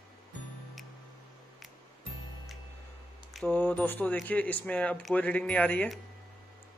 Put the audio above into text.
तो दोस्तों देखिए इसमें अब कोई रीडिंग नहीं आ रही है।